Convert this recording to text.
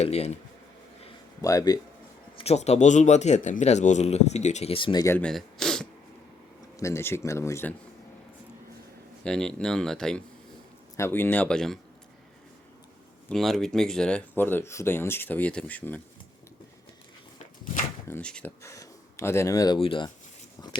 Geldi yani. Baya bir çok da bozulmadı zaten. Biraz bozuldu. Video çekesim de gelmedi. Ben de çekmedim o yüzden. Yani ne anlatayım? Ha, bugün ne yapacağım? Bunlar bitmek üzere. Bu arada şurada yanlış kitabı getirmişim ben. Yanlış kitap. Ha, deneme de buydu ha. Bak.